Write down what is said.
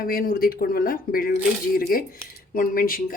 ನಾವೇನು ಹುರಿದಿಟ್ಕೊಂಡ್ವಲ್ಲ ಬೆಳ್ಳುಳ್ಳಿ, ಜೀರಿಗೆ, ಒಣಮೆಣ್ಸಿನ್ಕಾಯಿ.